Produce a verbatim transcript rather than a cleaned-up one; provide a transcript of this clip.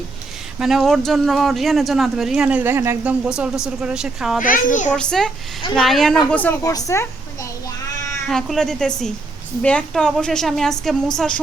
মানে ওর জন্য, রিহানের জন্য আনতে হবে। রিহানের দেখেন একদম গোসল টোসল করে সে খাওয়া দাওয়া শুরু করছে, রায়ানও গোসল করছে। হ্যাঁ, খুলে দিতেছি ব্যাগটা। অবশেষে আমি আজকে মোছার।